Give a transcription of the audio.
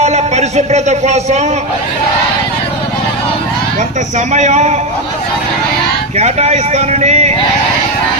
పరిశుభ్రత కోసం కొంత సమయం కేటాయిస్తానని.